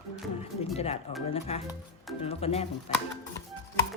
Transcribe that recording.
ดึงกระดาษออกเลยนะคะ แล้วเราก็แนบลงไป